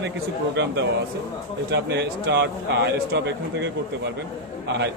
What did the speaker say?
কিছু প্রোগ্রাম দেওয়া আছে, এটা আপনি স্টার্ট স্টপ এখান থেকে করতে পারবেন। আর